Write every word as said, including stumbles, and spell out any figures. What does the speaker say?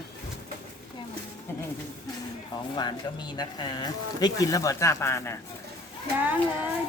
ของหวานก็มีนะคะ ได้กินแล้วบ่จ้าปลาน่ะ ยังเลย